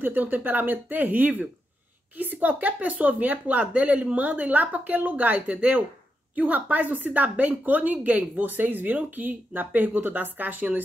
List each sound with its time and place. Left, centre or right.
0.0 s a woman's voice: right